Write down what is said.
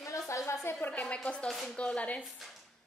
Me lo salvaste porque me costó $5.